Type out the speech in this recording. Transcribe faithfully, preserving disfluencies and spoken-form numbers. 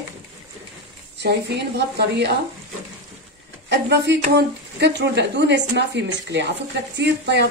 شايفين بهالطريقة؟ قد ما فيكم تكتروا البقدونس ما في مشكلة، على فكرة كثير طيب.